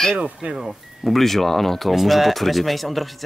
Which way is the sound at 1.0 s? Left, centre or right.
Centre.